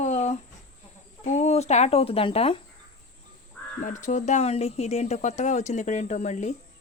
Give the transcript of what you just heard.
పువ్వు స్టార్ట్ అవుతుందంట. మరి చూద్దామండి. ఇదేంటో కొత్తగా వచ్చింది ఇక్కడ ఏంటో మళ్ళీ.